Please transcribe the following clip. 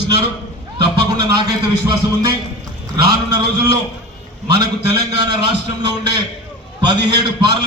తప్పకుండా నాకైతే విశ్వాసం ఉంది, రానున్న రోజుల్లో మనకు తెలంగాణ రాష్ట్రంలో ఉండే 17 పార్లమెంట్.